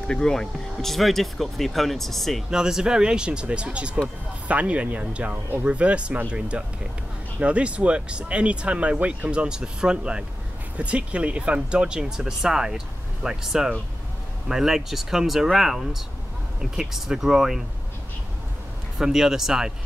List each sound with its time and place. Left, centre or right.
0.1 s speech: centre
2.5 s speech: centre
7.3 s speech: centre
18.9 s speech: centre